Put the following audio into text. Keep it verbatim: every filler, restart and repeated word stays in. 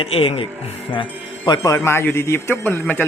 เองอีกนะเปิดเปิดมาอยู่ดีๆจุ๊บมันมันจะ